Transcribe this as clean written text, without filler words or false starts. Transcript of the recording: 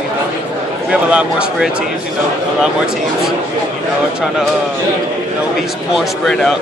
We have a lot more spread teams, a lot more teams, are trying to be more spread out.